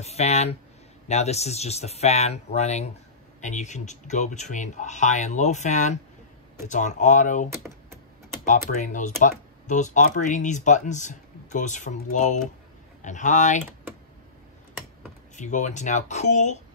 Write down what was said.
Fan. Now this is just the fan running, and you can go between a high and low fan. It's on auto. Operating these buttons goes from low and high. If you go into now cool,